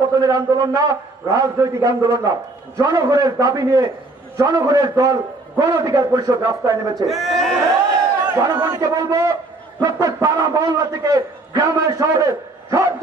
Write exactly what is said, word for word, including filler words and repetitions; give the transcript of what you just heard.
পতনের আন্দোলন না, রাজনৈতিক আন্দোলন না, জনগণের দাবি নিয়ে জনগণের দল গণ অধিকার পরিষদ রাস্তায় নেমেছে। জনগণকে বলবো, প্রত্যেক পাড়া মহল্লা থেকে গ্রামের শহরে সব।